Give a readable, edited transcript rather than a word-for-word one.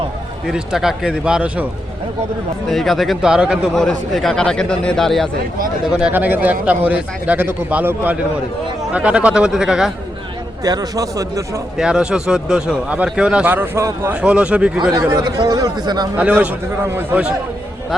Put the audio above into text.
30 টাকা কেজি, 1200। এই কাছে কিন্তু আরো কিন্তু মরিচ এই কাকাটা কিন্তু নিয়ে দাঁড়িয়ে আছে। এই দেখুন, এখানে কিন্তু একটা মরিচ, এটা কিন্তু খুব ভালো কোয়ালিটির মরিচ। কাকাটা কথা বলতেছে কাকা? 1300, 1400। 1300, 1400, আবার কেউ না 1200 কয়। 1600 বিক্রি করে গেল। তাহলে ওই।